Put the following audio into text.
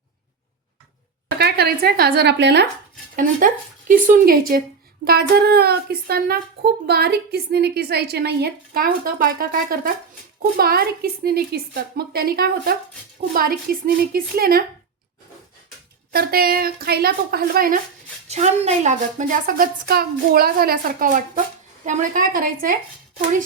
काय करायचं आहे, गाजर आपल्याला त्यानंतर किसून घ्यायचे. गाजर किसताना खूप बारीक किसणीने किसायचे नाही आहेत. काय होतं, बायका काय करतात, खूप बारीक किसणीने किसतात. मग त्यांनी काय होतं, खूप बारीक किसणीने किसले ना तर ते खायला तो हलवा आहे ना छान नाही लागत, म्हणजे असा गचका गोळा झाल्यासारखा वाटतं. त्यामुळे काय करायचं आहे, थोडी.